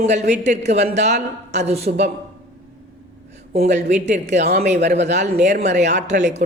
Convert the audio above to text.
உங்கள் வீட்டிற்கு வந்தால் அது சுபம். உங்கள் வீட்டிற்கு ஆமை வருவதால் நேர்மறை ஆற்றலை.